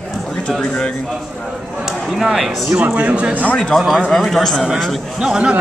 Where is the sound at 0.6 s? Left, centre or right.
Centre.